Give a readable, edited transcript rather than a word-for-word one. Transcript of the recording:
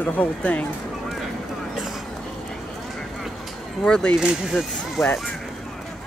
The whole thing. We're leaving because it's wet.